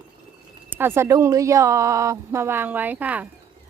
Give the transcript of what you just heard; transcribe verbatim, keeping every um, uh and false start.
เอาสะดุ้งหรือยอมาวางไว้ค่ะ